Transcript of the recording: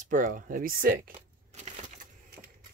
Bro. That'd be sick.